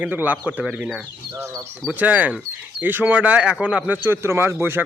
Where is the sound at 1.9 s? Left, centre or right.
Right.